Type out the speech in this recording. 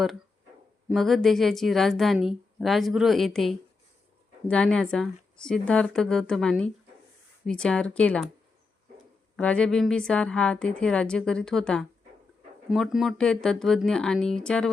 मगध देशाची राजधानी राजगृह येथे जाण्याचा सिद्धार्थ गौतमाने विचार केला. राजा बिंबिसार हा तेथे राज्य करीत होता. मोठमोठे तत्त्वज्ञ आणि विचारवंत.